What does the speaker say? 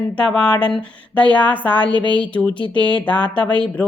Warden దయాశాలివై చూచితే దాతవై.